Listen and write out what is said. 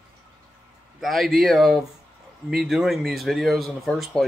The idea of me doing these videos in the first place.